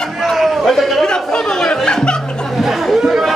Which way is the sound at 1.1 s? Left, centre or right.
Centre.